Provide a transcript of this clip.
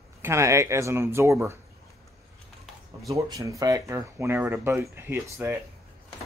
Kind of act as an absorption factor whenever the boat hits that.